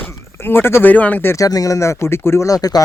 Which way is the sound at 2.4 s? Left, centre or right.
Left.